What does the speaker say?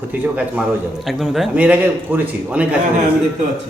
ক্ষতি হয়ে যাবে, গাছ মারাও যাবে। একদমই তাই। আমি এর আগে করেছি, অনেক গাছ মেরেছি। হ্যাঁ, আমি দেখতে পাচ্ছি।